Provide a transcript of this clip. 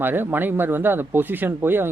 மனைவிமார் வந்து அந்த பொசிஷன் போய்.